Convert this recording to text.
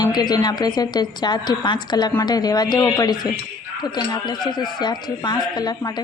કે તેને આપણે છે તે 4થી 5 કલાક માટે રહેવા દેવો પડે છે. તો તેને આપણે છે તે 4થી 5 કલાક માટે.